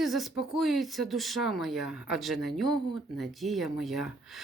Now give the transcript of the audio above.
Заспокоюється душа моя, адже на нього надія моя.